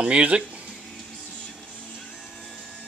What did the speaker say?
Music.